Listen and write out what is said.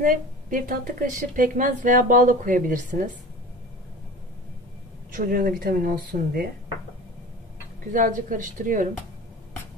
Bir tatlı kaşığı pekmez veya bal da koyabilirsiniz. Çocuğuna vitamin olsun diye. Güzelce karıştırıyorum.